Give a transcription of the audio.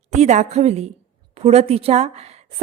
ती दाखविली. पुढं तिच्या.